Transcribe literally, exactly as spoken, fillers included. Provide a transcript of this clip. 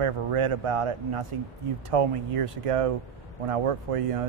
Ever read about it, and I think you've told me years ago when I worked for you, you know,